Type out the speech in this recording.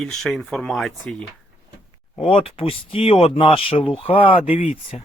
Більше інформації. От пусті, одна шелуха, дивіться.